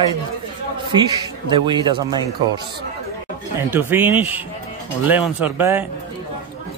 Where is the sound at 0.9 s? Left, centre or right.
Centre.